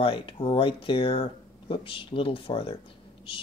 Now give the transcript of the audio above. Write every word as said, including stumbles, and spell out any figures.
Right, right there. Oops, a little farther.